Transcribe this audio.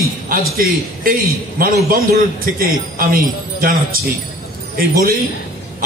আজকে এই মানববন্ধন থেকে আমি জানাচ্ছি। এই বলেই।